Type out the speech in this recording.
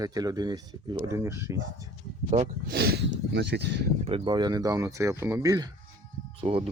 1,6. Так. Значить, придбав я недавно цей автомобіль свого.